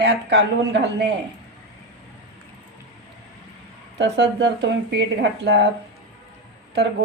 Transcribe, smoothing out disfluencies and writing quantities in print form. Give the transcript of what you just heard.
कालवून घालणे. तसंच जर तुम्ही पीठ घातलात तर.